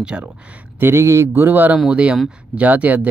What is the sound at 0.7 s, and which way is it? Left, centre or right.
Speech, right.